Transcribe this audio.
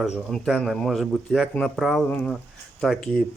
Антена може бути як направлена, так і